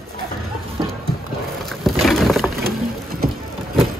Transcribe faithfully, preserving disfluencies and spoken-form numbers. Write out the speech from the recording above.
(no speech)